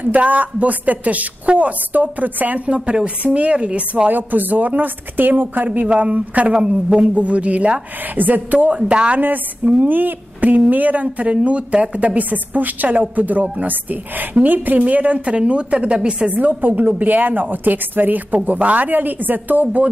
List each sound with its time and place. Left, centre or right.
0.0 s a woman's voice: right
4.1 s a woman's voice: right
6.5 s a woman's voice: centre
9.8 s a woman's voice: right
16.3 s a woman's voice: right